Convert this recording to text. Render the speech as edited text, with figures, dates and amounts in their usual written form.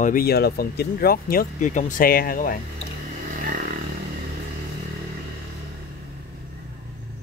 Rồi bây giờ là phần chính rót nhớt vô trong xe ha các bạn.